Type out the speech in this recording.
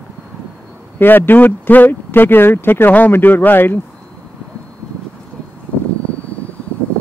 Yeah, do it. Take her home and do it right.